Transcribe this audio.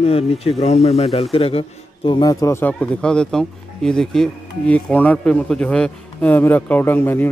नीचे ग्राउंड में मैं डाल के रखा। तो मैं थोड़ा सा आपको दिखा देता हूँ। ये देखिए, ये कॉर्नर पे मतलब जो है मेरा cow dung manure.